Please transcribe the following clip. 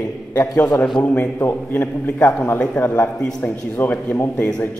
E a chiosa del volumetto viene pubblicata una lettera dell'artista incisore piemontese.